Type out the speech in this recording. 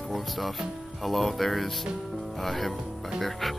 Cool and stuff. Hello, there is him back there.